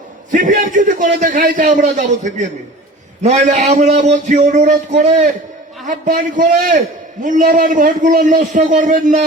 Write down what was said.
CPM যদি করে দেখায় যে আমরা যাবো সিপিএম, নইলে আমরা বলছি অনুরোধ করে, আহ্বান করে, মূল্যবান ভোটগুলো নষ্ট করবেন না।